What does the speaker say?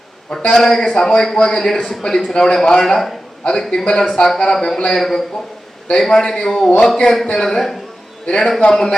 ಒಟ್ಟಾರೆಯಾಗಿ ಸಾಮೂಹಿಕವಾಗಿ ಲೀಡರ್ಶಿಪ್ ಅಲ್ಲಿ ಚುನಾವಣೆ ಮಾಡೋಣ. ಅದಕ್ಕೆ ನಿಮ್ಮೆಲ್ಲರ ಸಹಕಾರ, ಬೆಂಬಲ ಇರಬೇಕು. ದಯಮಾಡಿ ನೀವು ಓಕೆ ಅಂತ ಹೇಳಿದ್ರೆ ರೇಣುಕಾ ಮುನ್ನ.